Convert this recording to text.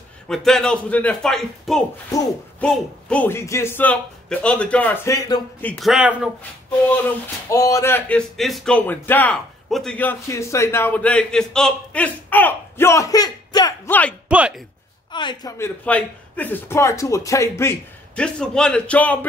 When Thanos was in there fighting, boom, boom, boom, boom. He gets up. The other guards hitting him. He grabbing them, throwing them, all that. It's going down. What the young kids say nowadays, it's up, it's up. Y'all hit that like button. I ain't come here to play. This is part 2 of KB. This is the one that y'all been